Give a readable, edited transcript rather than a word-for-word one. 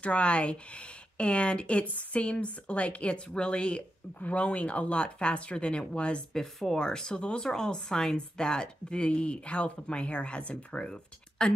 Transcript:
Dry, and it seems like it's really growing a lot faster than it was before. So those are all signs that the health of my hair has improved.